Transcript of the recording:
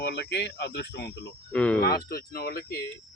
వాళ్ళకి అదృష్టవంతులు, లాస్ట్ వచ్చిన వాళ్ళకి.